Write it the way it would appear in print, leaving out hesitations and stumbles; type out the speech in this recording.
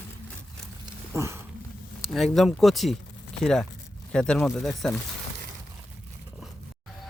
একদম কচি ক্ষীরা ক্ষেতের মধ্যে, দেখছেন?